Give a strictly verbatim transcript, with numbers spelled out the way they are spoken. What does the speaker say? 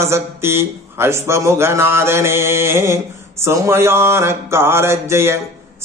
சக்தி அஸ்வமுகநாதனே செம்மையான காலஜய.